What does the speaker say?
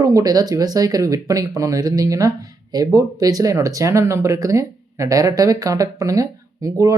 உங்கள்கிட்ட ஏதாச்சும் விவசாய கருவி விற்பனைக்கு பண்ணணும்னு இருந்தீங்கன்னா, எபோட் பேஜில் என்னோடய சேனல் நம்பர் இருக்குதுங்க. நான் டைரெக்டாகவே காண்டாக்ட் பண்ணுங்கள். உங்களோட.